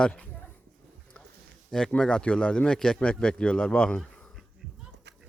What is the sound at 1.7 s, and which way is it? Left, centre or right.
Speech, centre.